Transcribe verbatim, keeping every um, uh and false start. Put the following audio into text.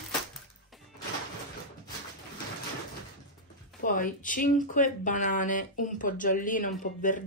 Poi cinque banane, un po' gialline, un po' verde.